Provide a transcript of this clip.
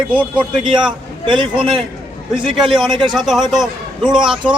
Vote করতে গিয়া টেলিফোনে ফিজিক্যালি অনেকের সাথে হয়তো রূঢ় আচরণ।